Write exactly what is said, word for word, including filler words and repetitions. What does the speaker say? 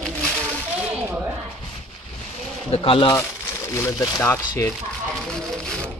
The color, you know, the dark shade.